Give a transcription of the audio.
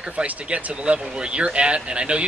Sacrifice to get to the level where you're at, and I know you